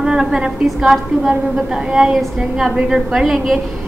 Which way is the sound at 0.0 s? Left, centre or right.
Centre.